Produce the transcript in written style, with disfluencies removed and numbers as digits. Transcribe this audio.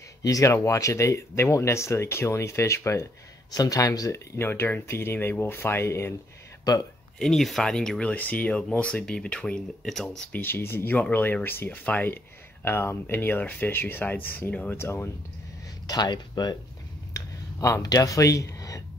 You just gotta watch it. They won't necessarily kill any fish, but sometimes, you know, during feeding they will fight. But any fighting you really see, it'll mostly be between its own species. You won't really ever see a fight any other fish besides, you know, its own type. But definitely.